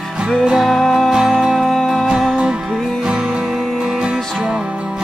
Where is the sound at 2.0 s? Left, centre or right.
Centre.